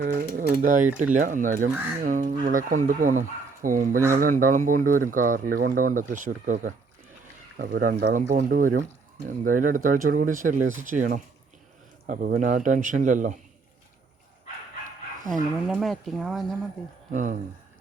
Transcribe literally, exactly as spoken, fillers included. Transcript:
ഇതായിട്ടില്ല. എന്നാലും ഇവിടെ കൊണ്ടുപോകണം. പോകുമ്പോൾ ഞങ്ങൾ രണ്ടാളും പോകേണ്ടി വരും. കാറിൽ കൊണ്ടുപോകണ്ട തൃശ്ശൂർക്കൊക്കെ. അപ്പോൾ രണ്ടാളും പോകേണ്ടി വരും. എന്തായാലും അടുത്ത ആഴ്ചയോട് കൂടി സ്റ്റെറിലൈസ് ചെയ്യണം. അപ്പോൾ പിന്നെ ആ ടെൻഷനില്ലല്ലോ. അതിന് മുന്നേ മാറ്റിങ് ആവാഞ്ഞാൽ മതി. ഉം.